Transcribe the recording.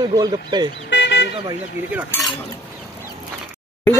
गोलगप्पे। ये तो भाई ने चीर के रख दिया।